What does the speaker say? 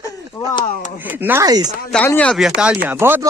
वाह नाइस, तालियां भैया तालियां, बहुत।